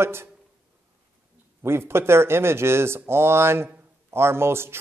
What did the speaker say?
We've put their images on our most